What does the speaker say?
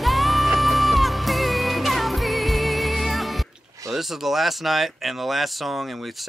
So this is the last night and the last song, and we